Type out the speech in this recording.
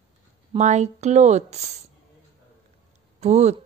My clothes. Boot.